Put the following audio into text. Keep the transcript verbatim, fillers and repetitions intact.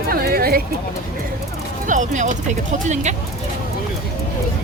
근데 어차피 어차피 이게 터지는 게?